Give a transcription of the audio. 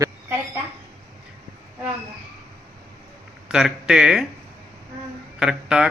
కరెక్టా రాంగా? కరెక్టే. కరెక్టా?